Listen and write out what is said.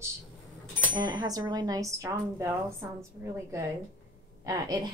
And it has a really nice strong bell, sounds really good. It